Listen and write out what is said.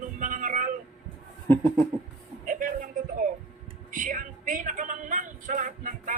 Mangangaral. Eh pero ang totoo, siya ang pinakamangmang sa lahat ng tao.